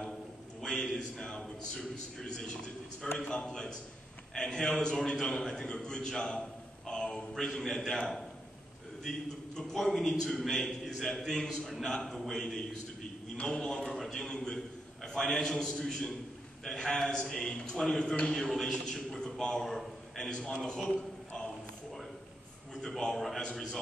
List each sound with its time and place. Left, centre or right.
0.6 s a man's voice: centre
9.8 s a man's voice: centre
14.3 s a man's voice: centre
19.6 s a man's voice: centre
20.2 s a man's voice: centre
22.8 s a man's voice: centre